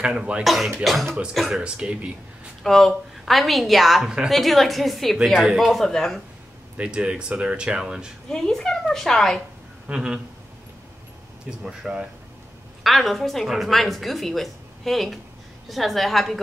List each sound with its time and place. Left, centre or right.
0.0 s speech: centre
0.4 s speech: centre
1.6 s speech: centre
2.6 s speech: centre
5.8 s a woman's voice: centre
6.8 s speech: centre
8.3 s a woman's voice: centre
9.8 s speech: centre
11.6 s speech: centre
12.8 s speech: centre